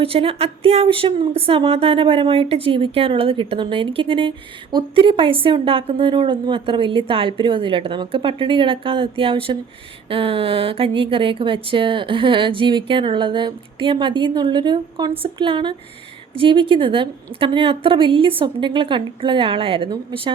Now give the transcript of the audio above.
ചോദിച്ചാൽ അത്യാവശ്യം നമുക്ക് സമാധാനപരമായിട്ട് ജീവിക്കാനുള്ളത് കിട്ടുന്നുണ്ട്. എനിക്കിങ്ങനെ ഒത്തിരി പൈസ ഉണ്ടാക്കുന്നതിനോടൊന്നും അത്ര വലിയ താല്പര്യമൊന്നുമില്ല കേട്ടോ. നമുക്ക് പട്ടിണി കിടക്കാതെ അത്യാവശ്യം കഞ്ഞിയും കറിയൊക്കെ വെച്ച് ജീവിക്കാനുള്ളത് കിട്ടിയാൽ മതി എന്നുള്ളൊരു കോൺസെപ്റ്റിലാണ് ജീവിക്കുന്നത്. കാരണം ഞാൻ അത്ര വലിയ സ്വപ്നങ്ങൾ കണ്ടിട്ടുള്ള ഒരാളായിരുന്നു. പക്ഷെ.